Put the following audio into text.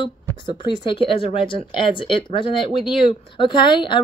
So please take it as it resonate with you. Okay? I